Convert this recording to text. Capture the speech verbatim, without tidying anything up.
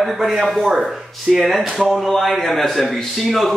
Everybody on board. C N N's toeing the line, M S N B C knows